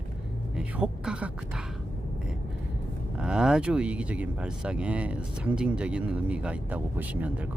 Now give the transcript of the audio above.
효과가 크다. 아주 이기적인 발상의 상징적인 의미가 있다고 보시면 될 것.